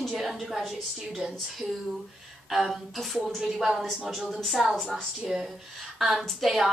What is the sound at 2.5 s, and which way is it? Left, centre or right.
A woman's voice, centre.